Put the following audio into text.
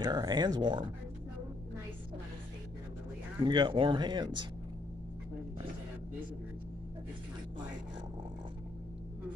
Your hands warm. You got warm hands. Just to have visitors. It's kind of quiet.